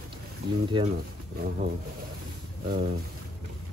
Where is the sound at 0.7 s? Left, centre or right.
Centre.